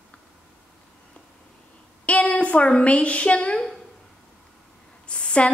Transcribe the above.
Information.